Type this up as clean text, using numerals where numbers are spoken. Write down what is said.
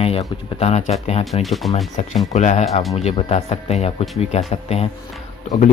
या कुछ बताना चाहते हैं तो नीचे कमेंट सेक्शन खुला है, आप मुझे बता सकते हैं या कुछ भी कह सकते हैं। तो अगली।